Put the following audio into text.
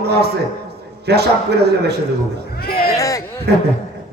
আছে, পেশাব করে দিলে বেশি দেবো।